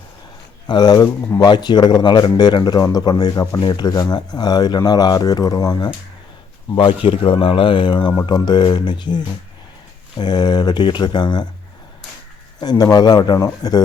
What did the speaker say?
அதாவது பாக்கி கிடக்கிறதுனால ரெண்டே ரெண்டு பேரும் வந்து பண்ணிக்கிட்டு இருக்காங்க. அதாவது இல்லைன்னா ஒரு 6 பேர் வருவாங்க. பாக்கி இருக்கிறதுனால இவங்க மட்டும் வந்து இன்றைக்கி வெட்டிக்கிட்டு இருக்காங்க. இந்த மாதிரி தான் வெட்டணும். இது.